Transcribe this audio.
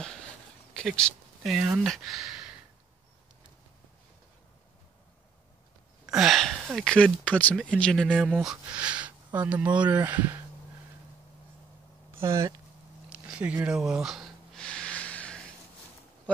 Kickstand. I could put some engine enamel on the motor, but I figured, oh well.